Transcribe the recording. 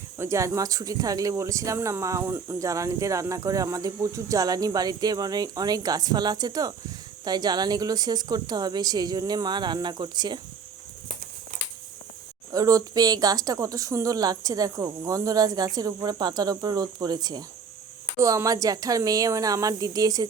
ওই যে আজ মা ছুটি থাকলে বলেছিলাম না, মা জ্বালানিতে রান্না করে। আমাদের প্রচুর জ্বালানি বাড়িতে, মানে অনেক গাছপালা আছে তো, তাই জ্বালানিগুলো শেষ করতে হবে, সেই জন্যে মা রান্না করছে। রোদ পেয়ে গাছটা কত সুন্দর লাগছে দেখো, গন্ধরাজ গাছের উপরে পাতার উপরে রোদ পড়েছে। তো আমার জ্যাঠার মেয়ে মানে আমার দিদি এসেছে।